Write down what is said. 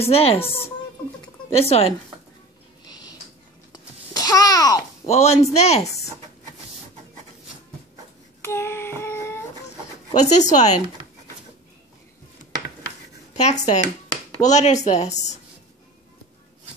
This? This one. K. What one's this? What's this one? Paxton. What letter is this?